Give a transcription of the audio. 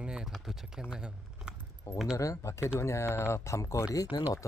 네, 다 도착했네요. 오늘은 마케도니아 밤거리는 어떤